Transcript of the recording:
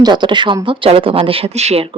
যতটা সম্ভব চলো তোমাদের সাথে শেয়ার।